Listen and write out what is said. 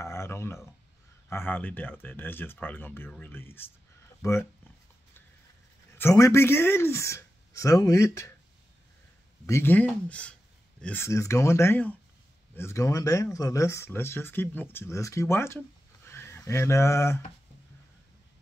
I don't know. I highly doubt that. That's just probably going to be a release. But so it begins. So it begins. It's going down. It's going down. So let's keep watching. And